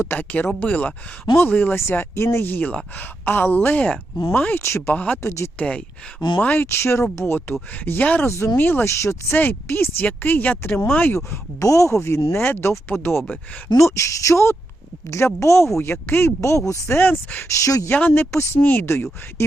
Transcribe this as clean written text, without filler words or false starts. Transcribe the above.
Так і робила, молилася і не їла. Але, маючи багато дітей, маючи роботу, я розуміла, що цей піст, який я тримаю, Богові не до вподоби. Ну, що для Богу, який Богу сенс, що я не поснідаю? І